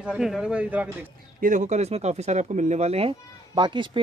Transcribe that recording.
सारे मिलने वाले हैं, इधर आके देख, ये देखो कलर इसमें काफ़ी सारे आपको मिलने वाले हैं। बाकी इस।